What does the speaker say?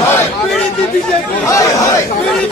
PDP BJP.